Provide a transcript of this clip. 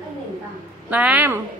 Nam.